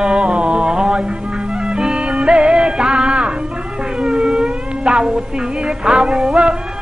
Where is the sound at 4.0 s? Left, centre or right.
Centre.